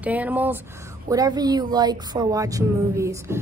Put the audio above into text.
Animals, whatever you like for watching movies.